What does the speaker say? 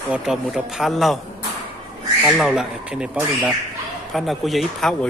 Ua rau mus rau phab laug, phab laug lawm, qhia nej paub li ntawd. Phab no kuj yog ib phab uas